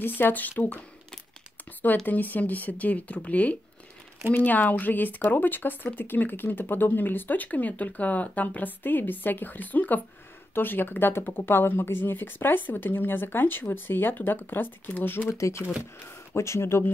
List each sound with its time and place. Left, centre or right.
0.0 s speech: left
2.0 s speech: left
15.3 s speech: left